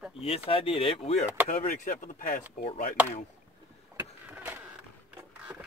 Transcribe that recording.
Yes, I did. We are covered except for the passport right now.